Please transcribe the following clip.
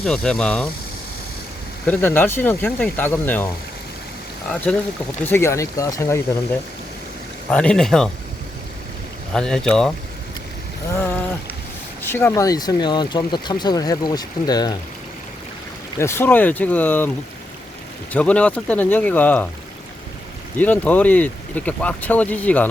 제마. 그런데 날씨는 굉장히 따갑네요. 아, 저 녀석도 호피석이 아닐까 생각이 드는데 아니네요. 아니죠. 아, 시간만 있으면 좀 더 탐색을 해보고 싶은데, 예, 수로에 지금 저번에 왔을 때는 여기가 이런 돌이 이렇게 꽉 채워지지가.